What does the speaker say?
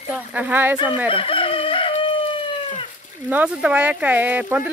Ajá, esa mera. No se te vaya a caer. Ponte.